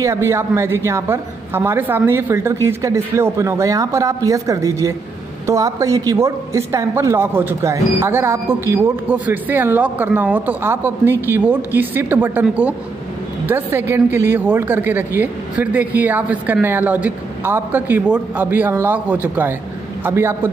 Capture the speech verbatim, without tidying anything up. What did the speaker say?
अभी आप मैजिक यहाँ पर हमारे सामने ये फिल्टर कीज का डिस्प्ले ओपन होगा, यहाँ पर आप यस कर दीजिए तो आपका ये कीबोर्ड इस टाइम पर लॉक हो चुका है। अगर आपको कीबोर्ड को फिर से अनलॉक करना हो तो आप अपनी कीबोर्ड की शिफ्ट बटन को दस सेकेंड के लिए होल्ड करके रखिए, फिर देखिए आप इसका नया लॉजिक, आपका कीबोर्ड अभी अनलॉक हो चुका है। अभी आपको।